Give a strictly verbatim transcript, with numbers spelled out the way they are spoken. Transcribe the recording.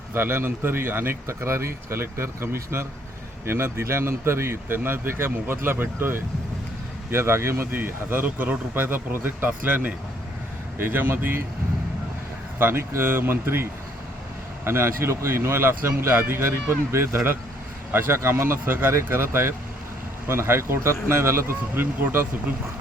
झाल्यानंतरही अनेक तक्रारी कलेक्टर, कमिशनर यांना दिल्यानंतरही त्यांना जे काय मोबदला भेटतो आहे, या जागेमध्ये हजारो करोड रुपयाचा प्रोजेक्ट असल्याने याच्यामध्ये स्थानिक अ, मंत्री आणि अशी लोकं इन्व्हॉल्व असल्यामुळे अधिकारी पण बेधडक अशा कामांना सहकार्य करत आहेत. पण हायकोर्टात नाही झालं तर सुप्रीम कोर्टात, सुप्रीम.